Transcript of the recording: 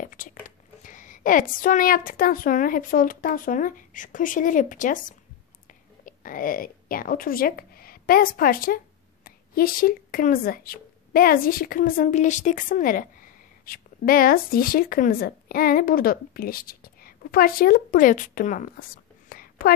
Yapacaktım. Evet, sonra yaptıktan sonra, hepsi olduktan sonra şu köşeleri yapacağız. Yani oturacak. Beyaz parça, yeşil, kırmızı. Şimdi beyaz, yeşil, kırmızının birleştiği kısımları. Şimdi beyaz, yeşil, kırmızı. Yani burada birleşecek. Bu parçayı alıp buraya tutturmam lazım.